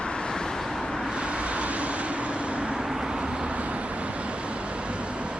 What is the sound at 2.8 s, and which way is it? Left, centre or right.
Vehicle, centre.